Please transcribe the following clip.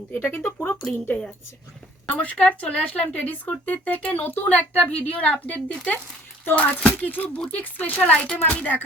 এটা কিন্তু পুরো প্রিন্টে যাচ্ছে। নমস্কার, চলে আসলাম টেডিস কুর্তির থেকে নতুন একটা ভিডিওর আপডেট দিতে। তো আজকে কিছু boutique special item আমি দেখা।